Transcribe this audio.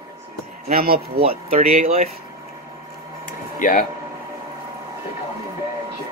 And I'm up, what, 38 life? Yeah.